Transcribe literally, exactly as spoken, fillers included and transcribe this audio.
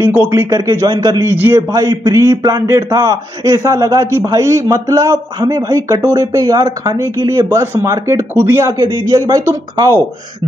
Link को click करके join कर लीजिए। भाई प्री प्लांटेड था, ऐसा लगा कि भाई मतलब हमें भाई कटोरे पे यार खाने के लिए बस मार्केट खुद ही आके दे दिया कि भाई तुम खाओ।